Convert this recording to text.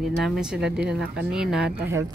Hindi namin sila dinala kanina dahil